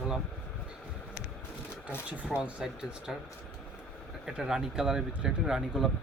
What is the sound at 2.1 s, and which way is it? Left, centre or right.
Speech, centre.